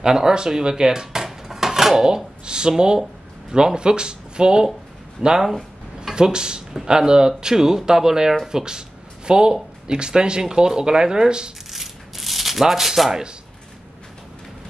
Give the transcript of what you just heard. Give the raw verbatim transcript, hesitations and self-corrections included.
And also you will get four small round hooks, four long hooks, and uh, two double layer hooks, four extension cord organizers, large size.